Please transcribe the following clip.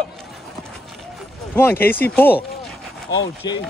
Come on, Casey, pull. Oh, Jay.